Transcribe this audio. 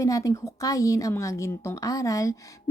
Nating hukayin ang mga gintong aral.